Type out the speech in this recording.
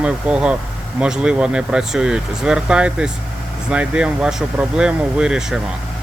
В кого, можливо, не працюють. Звертайтесь, знайдемо вашу проблему, вирішимо.